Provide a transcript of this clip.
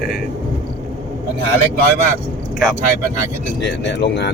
ปัญหาเล็กน้อยมาก ครับ ใช่ปัญหาแค่หนึ่ง เนี่ยโรงงาน